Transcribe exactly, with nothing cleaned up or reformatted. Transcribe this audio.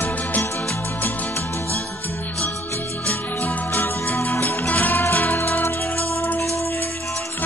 (no speech)